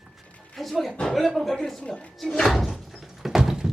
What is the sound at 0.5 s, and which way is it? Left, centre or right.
A woman's voice, centre.